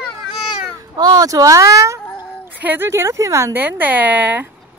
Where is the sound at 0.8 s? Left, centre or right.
Right.